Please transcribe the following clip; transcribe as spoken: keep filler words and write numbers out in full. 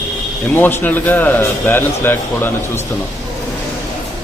ఎమోషనల్గా బ్యాలెన్స్ లేకపోవడాన్ని చూస్తున్నాం.